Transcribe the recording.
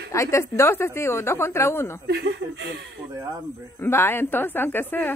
Hay dos testigos, 2 contra 1. Aquí está el tiempo de hambre. Va, entonces, aunque sea.